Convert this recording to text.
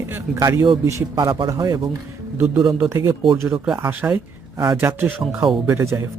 গাড়িও বেশি পারাপার হয় এবং দূর দূরান্ত থেকে পর্যটকরা আসায় যাত্রীর সংখ্যাও বেড়ে যায়।